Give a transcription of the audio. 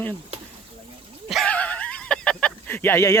Yun. Yeah.